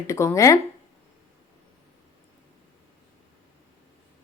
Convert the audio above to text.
விட்டுக்கோங்க.